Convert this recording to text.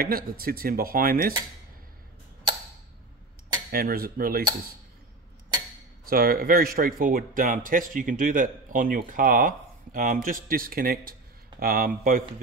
Magnet that sits in behind this and releases. So a very straightforward test. You can do that on your car. Just disconnect both of